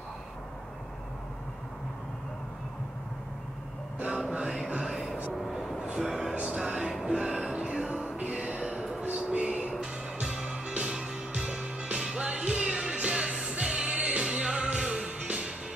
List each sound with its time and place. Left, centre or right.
4.2 s music: centre
4.8 s vehicle: centre
5.9 s a sound: centre
6.4 s music: centre
9.0 s a sound: right
10.4 s music: right
14.3 s music: centre